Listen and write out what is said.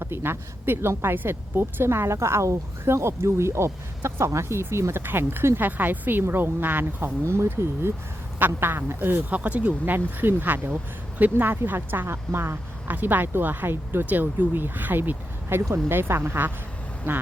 ตินะ ติดลงไปเสร็จปุ๊บใช่ไหมแล้วก็เอาเครื่องอบ UV อบสัก2 นาทีฟิล์มมันจะแข็งขึ้นคล้ายๆ ฟิล์มโรงงานของมือถือต่างๆเออเขาก็จะอยู่แน่นขึ้นค่ะ เดี๋ยวคลิปหน้าพี่พักจะมาอธิบายตัว Hydrogel UV Hybrid ให้ทุกคนได้ฟังนะคะ นะ